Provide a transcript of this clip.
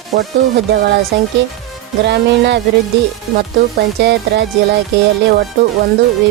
ಒಟ್ಟು ಹುದ್ದೆಗಳ ಸಂಖ್ಯೆ: ಗ್ರಾಮೀಣಾಭಿವೃದ್ಧಿ ಮತ್ತು ಪಂಚಾಯತ್ ರಾಜ್ ಇಲಾಖೆಯಲ್ಲಿ ಒಟ್ಟು ಒಂದು.